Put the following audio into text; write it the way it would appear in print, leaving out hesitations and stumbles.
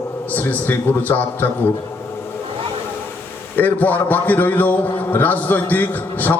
শ্রী শ্রী গুরুচাঁদ ঠাকুর। এরপর বাকি রইল রাজনৈতিক।